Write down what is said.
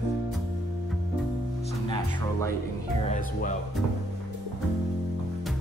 Some natural light in here as well.